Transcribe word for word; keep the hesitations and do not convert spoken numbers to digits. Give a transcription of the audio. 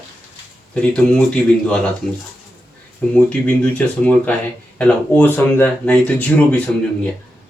तर इथं मोतीबिंदू आला तुमचा. मोतीबिंदूच्या समोर काय आहे? याला ओ समजा, नाही तर झिरो बी समजून घ्या.